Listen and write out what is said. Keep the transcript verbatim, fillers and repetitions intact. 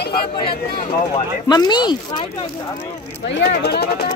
Mummy. भैया बड़ा बता।